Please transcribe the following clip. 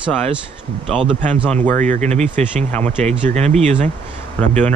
Size all depends on where you're going to be fishing, how much eggs you're going to be using. What I'm doing